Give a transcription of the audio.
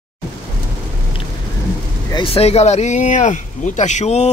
E é isso aí, galerinha. Muita chuva.